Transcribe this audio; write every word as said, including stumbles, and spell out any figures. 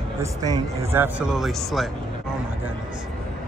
This thing is absolutely slick. Oh my goodness.